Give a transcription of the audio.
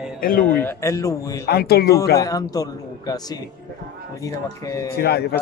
È lui. È lui, il Anton Luca. Anton Luca, sì. Vuoi dire qualche Sì, dai,